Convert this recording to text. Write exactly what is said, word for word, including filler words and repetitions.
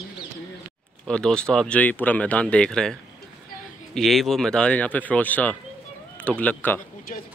और दोस्तों आप जो ये पूरा मैदान देख रहे हैं, यही वो मैदान है जहाँ पे फ़िरोज़ शाह तुगलक का।